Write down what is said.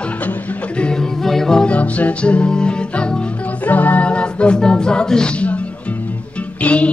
Gdy wojewoda przeczytał, to zaraz dostał zadyszki. I